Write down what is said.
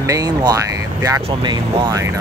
Main line, the actual main line.